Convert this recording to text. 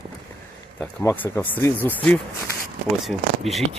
Так, Максика зустрів. Ось він біжить.